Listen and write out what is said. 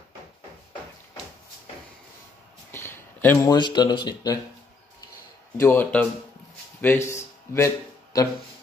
En muistanut sitten juoda vettä.